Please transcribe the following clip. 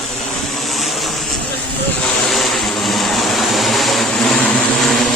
(no speech)